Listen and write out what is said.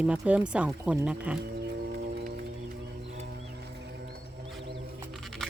มาเพิ่ม2คนนะคะ